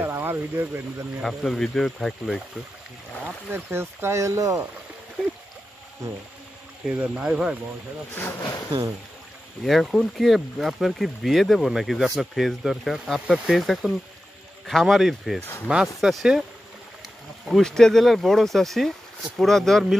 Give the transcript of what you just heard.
আমার ভিডিও করে নিতেন। আপনার ভিডিও থাকলো একটু। আপনার ফেসটাই হলো। নাই ভাই, বয়স হয়ে যাচ্ছে না। এখন কি আপনার কি বিয়ে দেবো নাকি যে আপনার ফেস দরকার? আপনার ফেস এখন খামারির ফেস, মাছ চাষে কুষ্টিয়া জেলার বড় চাষি পুরা দেওয়ার।